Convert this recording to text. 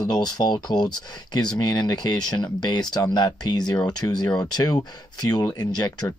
Those fault codes gives me an indication based on that P0202 fuel injector.